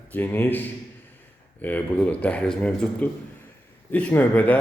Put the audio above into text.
Geniş, burada da dəhliz mövcuddur. İlk növbədə.